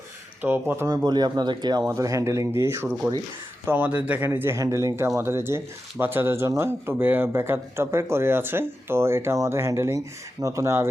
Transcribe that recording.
তো প্রথমে বলি আপনাদেরকে, আমাদের হ্যান্ডেলিং দিয়েই শুরু করি। তো আমাদের দেখেন এই যে হ্যান্ডেলিংটা আমাদের এই যে বাচ্চাদের জন্য একটু বেকার টাপের করে আছে। তো এটা আমাদের হ্যান্ডেলিং নতুন আর।